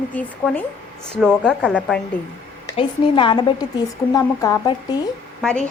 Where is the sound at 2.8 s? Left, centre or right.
Left.